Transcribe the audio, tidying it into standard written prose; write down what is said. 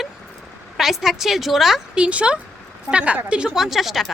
Price থাকছে জোড়া 300 টাকা, 350 টাকা।